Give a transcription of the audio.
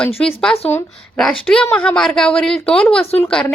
25 पासून राष्ट्रीय महामार्गावरील टोल वसूल करण्यात.